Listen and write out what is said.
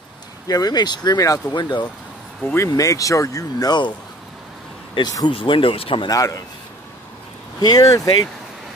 Yeah, we may scream it out the window, but we make sure you know it's whose window is coming out of. Here they.